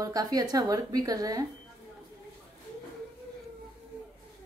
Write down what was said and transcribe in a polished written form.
और काफ़ी अच्छा वर्क भी कर रहे हैं।